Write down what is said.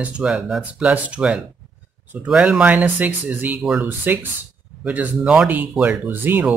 12, that's plus 12. So 12 minus 6 is equal to 6, which is not equal to 0.